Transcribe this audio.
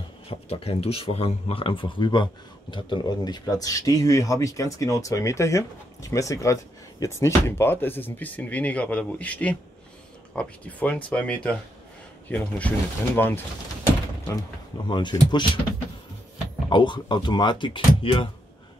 Ich habe da keinen Duschvorhang, mache einfach rüber und habe dann ordentlich Platz. Stehhöhe habe ich ganz genau 2 Meter hier. Ich messe gerade jetzt nicht im Bad, da ist es ein bisschen weniger, aber da wo ich stehe, habe ich die vollen 2 Meter. Hier noch eine schöne Trennwand, dann nochmal einen schönen Push. Auch Automatik hier.